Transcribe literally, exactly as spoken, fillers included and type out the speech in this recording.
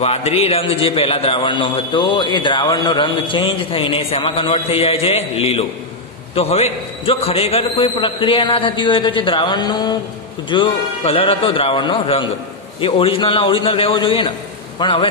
વાદળી રંગ જે પહેલા દ્રાવણનો હતો એ દ્રાવણનો રંગ ચેન્જ થઈને શેમાં કન્વર્ટ થઈ જાય છે? લીલો. તો હવે જો ખરેખર કોઈ પ્રક્રિયા ના થતી હોય તો જે દ્રાવણનું જો કલર હતો, દ્રાવણનો રંગ, એ ઓરિજિનલના ઓરિજિનલ રહેવો જોઈએ ને? પણ હવે.